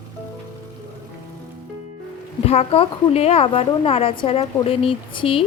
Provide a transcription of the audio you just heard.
ঢাকা খুলে আবারও নাড়াচাড়া করে নিচ্ছি।